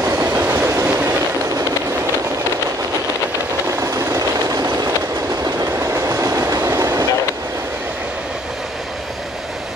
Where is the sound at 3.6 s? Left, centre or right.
Right.